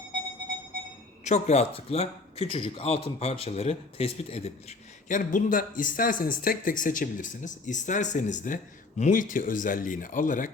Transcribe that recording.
Çok rahatlıkla küçücük altın parçaları tespit edebilir. Yani bunda isterseniz tek tek seçebilirsiniz. İsterseniz de multi özelliğini alarak.